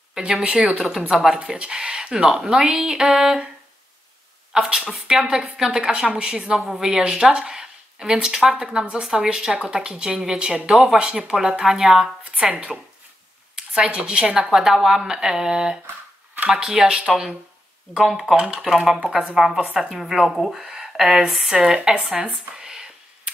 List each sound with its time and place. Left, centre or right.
0.3 s a woman's voice: centre
1.4 s a woman's voice: centre
4.5 s a woman's voice: centre
12.4 s a woman's voice: centre
21.5 s a woman's voice: centre
22.2 s a sound: centre